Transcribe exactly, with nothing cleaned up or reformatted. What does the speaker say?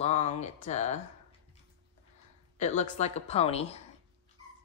Long, it, uh, it looks like a pony.